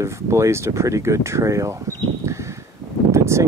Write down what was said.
Blazed a pretty good trail. Didn't